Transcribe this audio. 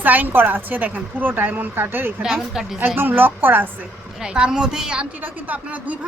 Design করা আছে দেখেন, পুরো ডায়মন্ড কাটের এখানে একদম লক করা আছে। তার মধ্যে এই আংটিটা কিন্তু আপনারা দুই